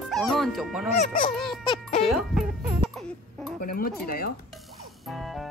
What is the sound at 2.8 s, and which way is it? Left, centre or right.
Baby cry, centre.